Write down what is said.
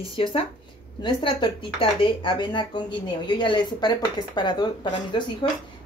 Deliciosa nuestra tortita de avena con guineo. Yo ya la separé porque es para mis dos hijos.